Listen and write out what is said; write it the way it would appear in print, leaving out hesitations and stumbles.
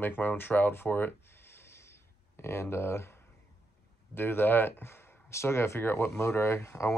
Make my own shroud for it and do that. Still gotta figure out what motor I